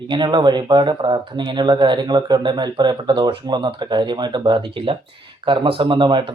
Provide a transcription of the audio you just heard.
ഇങ്ങനെയുള്ള വഴിപാട്, പ്രാർത്ഥന, ഇങ്ങനെയുള്ള കാര്യങ്ങളൊക്കെ ഉണ്ടെങ്കിൽ മേൽപ്പറയപ്പെട്ട ദോഷങ്ങളൊന്നും അത്ര കാര്യമായിട്ട് ബാധിക്കില്ല. കർമ്മസംബന്ധമായിട്ട്.